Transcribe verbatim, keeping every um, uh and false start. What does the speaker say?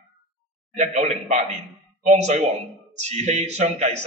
一九零八年，光緒皇慈禧相繼。